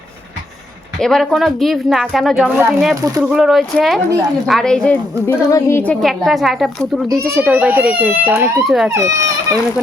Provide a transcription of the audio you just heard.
এবারে কোনো গিফট না, কেন জন্মদিনে পুতুলগুলো রয়েছে, আর এই যে দিদুনও দিয়েছে ক্যাকটাস, আর একটা পুতুল দিয়েছে, সেটা ওই বাড়িতে রেখে এসেছে। অনেক কিছু আছে ওই জন্য।